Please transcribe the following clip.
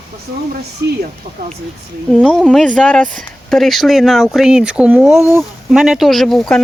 В основном Россия показывает свои. Ну, ми зараз перейшли на українську мову. У мене теж був канал.